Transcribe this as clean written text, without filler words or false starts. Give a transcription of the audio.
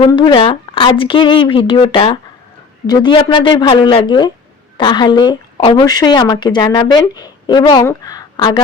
বন্ধুরা, আজকের এই ভিডিওটা যদি আপনাদের ভালো লাগে তাহলে অবশ্যই আমাকে জানাবেন এবং।